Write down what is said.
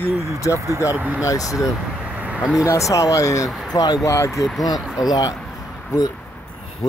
You, you definitely got to be nice to them. I mean, that's how I am. Probably why I get burnt a lot with